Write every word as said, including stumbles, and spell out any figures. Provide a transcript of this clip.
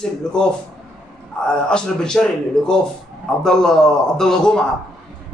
للايقاف، أشرف بن شرقي للايقاف، عبد الله عبد الله جمعه.